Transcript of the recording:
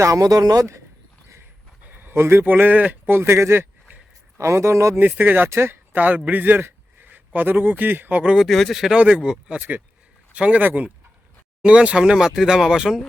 আমোদর নদ, হলদির পোল থেকে যে আমোদর নদ নিচ থেকে যাচ্ছে, তার ব্রিজের কতটুকু কি অগ্রগতি হয়েছে সেটাও দেখব আজকে, সঙ্গে থাকুন। বন্ধুগণ, সামনে মাতৃধাম আবাসন।